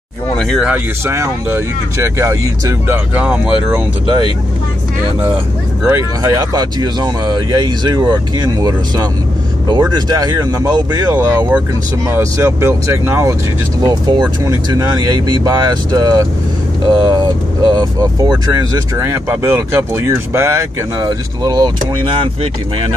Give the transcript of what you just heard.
If you want to hear how you sound, you can check out youtube.com later on today. And great. Hey, I thought you was on a Yaesu or a Kenwood or something. But we're just out here in the Mobile working some self-built technology, just a little 42290 AB biased a 4 transistor amp I built a couple of years back, and just a little old 2950, man.